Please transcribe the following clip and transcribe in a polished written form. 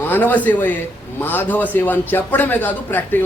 మానవ సేవయే మాధవ సేవ అని చెప్పడమే కాదు, ప్రాక్టికల్.